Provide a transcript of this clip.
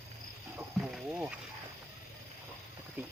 โอ้โห ปกติ